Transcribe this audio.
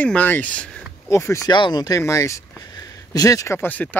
Mais oficial, não tem mais gente capacitada.